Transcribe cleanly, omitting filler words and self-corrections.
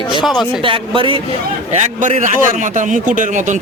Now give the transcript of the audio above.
সব আছে। চুট একবারই একবারই রাজার মাথার মুকুটের মতন।